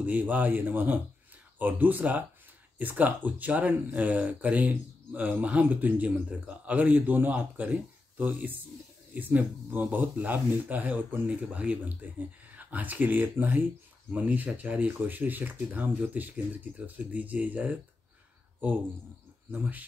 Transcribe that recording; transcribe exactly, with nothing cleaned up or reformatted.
वासुदेवाय नमः। और दूसरा इसका उच्चारण करें महामृत्युंजय मंत्र का। अगर ये दोनों आप करें तो इस इसमें बहुत लाभ मिलता है और पुण्य के भागी बनते हैं। आज के लिए इतना ही। मनीष आचार्य को श्री शक्तिधाम ज्योतिष केंद्र की तरफ से दीजिए इजाज़त। ओम नमः।